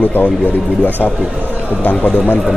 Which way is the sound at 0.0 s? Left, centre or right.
Left.